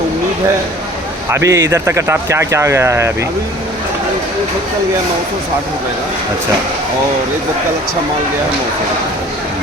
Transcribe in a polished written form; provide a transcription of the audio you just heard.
उम्मीद है। अभी इधर तक का टॉप क्या क्या गया है अभी? अभी एक बक्कल गया 960 रुपये का। और एक बक्कल अच्छा माल गया है 900 रुपये।